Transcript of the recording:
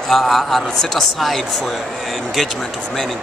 Are set aside for engagement of men in.